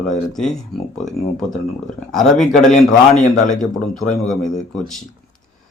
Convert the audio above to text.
930, 32 கொடுத்துருக்காங்க. அரபிக்கடலின் ராணி என்று அழைக்கப்படும் துறைமுகம் எது? கொச்சி.